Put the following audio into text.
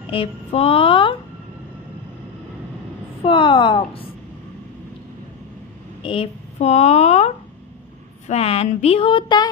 F for fox. F for fan भी होता।